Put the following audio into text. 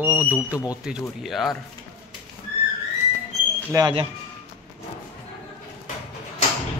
ओ धूप तो बहुत तेज हो रही है यार। ले आजा।